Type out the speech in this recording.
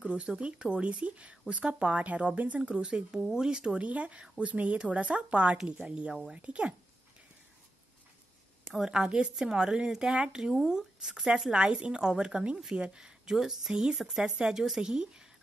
Crusoe की थोड़ी सी उसका पार्ट है। रॉबिन्सन क्रूसो एक पूरी स्टोरी है, उसमें ये थोड़ा सा पार्ट लिया हुआ है, ठीक है। और आगे इससे मॉरल मिलता है, true success lies in overcoming fear. जो सही सक्सेस है, जो सही